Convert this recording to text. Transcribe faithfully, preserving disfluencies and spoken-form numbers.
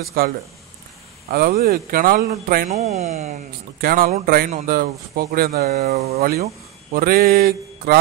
Is called. அதாவது கெனாலும் ட்ரெயினும் கேனாலும் ட்ரெயினும் அந்த போகக்கூடிய அந்த வழியும் ஒரே.